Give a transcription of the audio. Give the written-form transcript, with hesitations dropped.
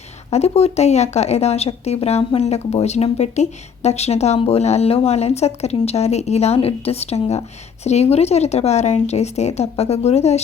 అది పూర్తయ్యాక యథాశక్తి బ్రాహ్మణులకు భోజనం పెట్టి దక్షిణ తాంబూలాల్లో వాళ్ళని సత్కరించాలి. ఇలా నిర్దిష్టంగా శ్రీ గురు చరిత్ర పారాయణ చేస్తే తప్పక గురు.